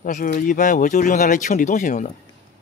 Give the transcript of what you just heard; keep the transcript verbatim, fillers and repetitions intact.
但是一般我就是用它来清理东西用的。